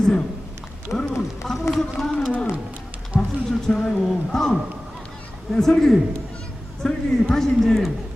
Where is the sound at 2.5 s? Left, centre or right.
Right.